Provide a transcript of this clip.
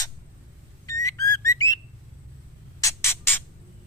(no speech)